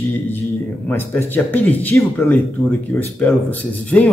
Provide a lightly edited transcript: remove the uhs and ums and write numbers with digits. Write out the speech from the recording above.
De uma espécie de aperitivo para a leitura que eu espero vocês venham.